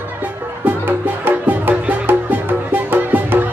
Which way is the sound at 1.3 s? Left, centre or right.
Right.